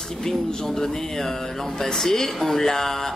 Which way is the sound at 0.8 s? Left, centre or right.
Centre.